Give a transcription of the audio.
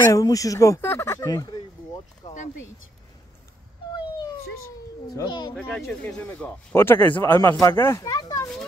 Musisz go. Tamty idź. Co? Czekajcie, zmierzymy go. Poczekaj, ale masz wagę?